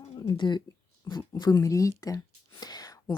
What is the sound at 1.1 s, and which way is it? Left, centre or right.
Speech, left.